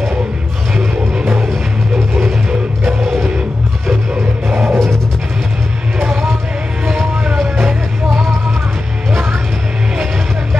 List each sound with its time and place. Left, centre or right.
4.5 s music: right
7.3 s music: centre
9.1 s music: right